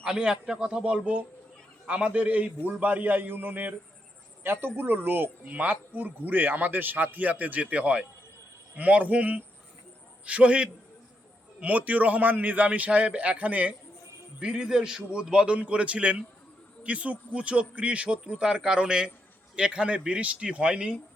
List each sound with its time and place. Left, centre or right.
0.0 s a man's voice: centre